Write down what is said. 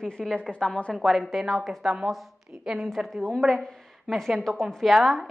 Difíciles, que estamos en cuarentena o que estamos en incertidumbre, me siento confiada.